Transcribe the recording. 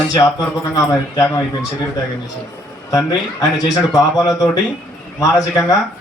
మంచి ఆత్మరూపకంగా ఆమె త్యాగం అయిపోయింది, శరీర త్యాగం చేసింది. తండ్రి ఆయన చేసిన పాపాలతోటి మానసికంగా.